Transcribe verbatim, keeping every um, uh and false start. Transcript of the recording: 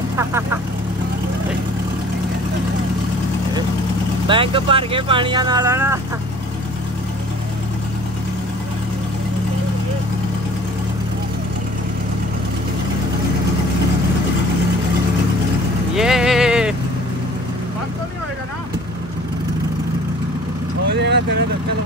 Bank भर के पानिया नाल ना। ये बंद तो नहीं होएगा ना? हो जाएगा तेरे दफ्तर।